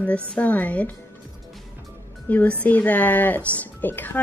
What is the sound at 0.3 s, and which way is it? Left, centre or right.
Speech, centre.